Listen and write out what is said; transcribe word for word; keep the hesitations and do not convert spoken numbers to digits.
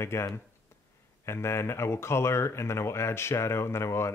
Again. And then I will color, and then I will add shadow, and then I will add